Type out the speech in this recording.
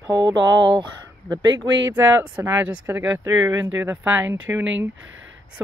Pulled all the big weeds out, so now I just gotta go through and do the fine tuning. So